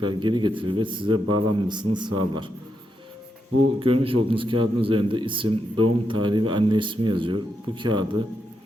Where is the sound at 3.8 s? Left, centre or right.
Centre.